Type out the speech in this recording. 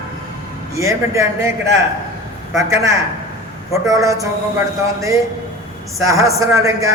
ఏమిటంటే ఇక్కడ పక్కన ఫోటోలో చూపబడుతోంది సహస్రలింగ.